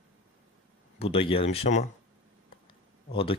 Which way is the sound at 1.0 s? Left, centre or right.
Centre.